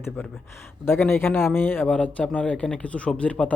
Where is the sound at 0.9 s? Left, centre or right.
Left.